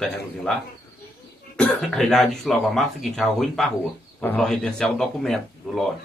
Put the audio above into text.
Terrenozinho lá. Ele já disse logo, mas é o seguinte, já vou indo pra rua. Vou providenciar o documento do lote.